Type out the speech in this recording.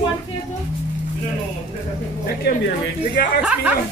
That can be arranged. You can ask me.